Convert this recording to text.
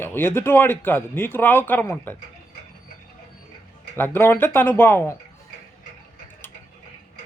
ఎదుటివాడికి కాదు, నీకు రాహుకర్మ ఉంటుంది. లగ్నం అంటే తనుభావం.